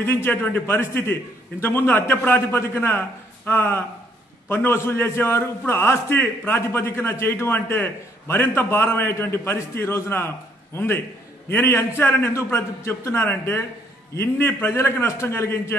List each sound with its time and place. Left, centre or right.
0.0 s a man's voice: left